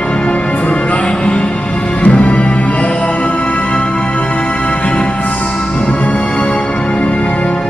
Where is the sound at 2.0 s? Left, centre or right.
Left.